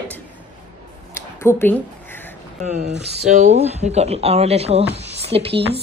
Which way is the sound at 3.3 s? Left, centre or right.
Right.